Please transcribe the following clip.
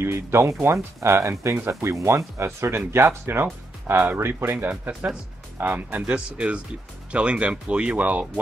don't want and things that we want, certain gaps, really putting the emphasis. And this is telling the employee, well,